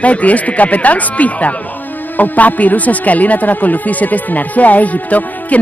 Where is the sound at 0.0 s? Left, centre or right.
Left.